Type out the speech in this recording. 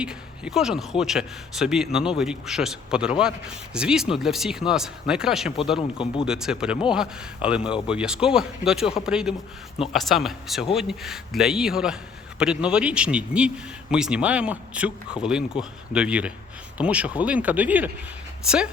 І кожен хоче собі на Новий рік щось подарувати. Звісно, для всіх нас найкращим подарунком буде це перемога, але ми обов'язково до цього прийдемо. Ну а саме сьогодні для Ігора в передноворічні дні ми знімаємо цю хвилинку довіри. Тому що хвилинка довіри — це.